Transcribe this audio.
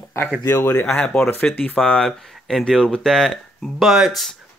I could deal with it. I had bought a 55 and dealt with that. But